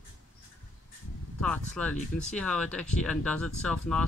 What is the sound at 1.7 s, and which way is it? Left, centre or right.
Speech, centre.